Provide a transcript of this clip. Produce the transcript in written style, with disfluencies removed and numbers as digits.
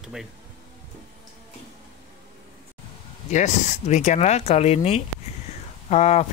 Cobain. Yes, demikianlah kali ini.